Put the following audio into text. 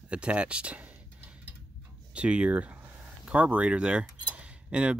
attached to your carburetor there, and it'll